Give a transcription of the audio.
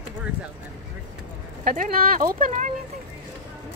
The words out then. Are they not open or anything?